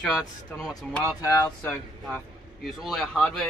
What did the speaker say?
Struts, done want some Whaletails, so use all our hardware.